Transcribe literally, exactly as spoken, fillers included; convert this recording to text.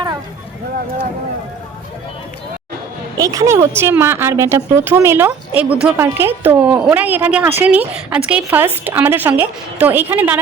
এখানে হচ্ছে মা আর বেটা প্রথম এলো এই বুদ্ধ পার্কে। তো ওরা এর আগে আসেনি, আজকে ফার্স্ট আমাদের সঙ্গে। তো এখানে দাঁড়া।